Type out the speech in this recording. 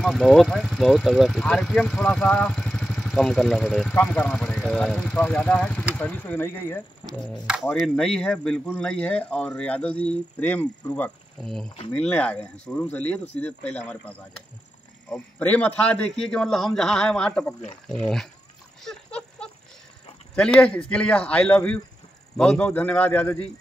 बहुत बहुत तगड़ा पिकअप। आरपीएम थोड़ा सा कम करना पड़ेगा, कम करना पड़ेगा। आरपीएम थोड़ा ज़्यादा है क्योंकि सर्विस नहीं गई है और ये नई है, बिल्कुल नई है। और यादव जी प्रेम पूर्वक मिलने आ गए हैं, शोरूम से लिए तो सीधे पहले हमारे पास आ गए। और प्रेम अथा देखिए कि मतलब हम जहाँ हैं वहाँ टपक गए। चलिए, इसके लिए I love you, बहुत बहुत धन्यवाद यादव जी।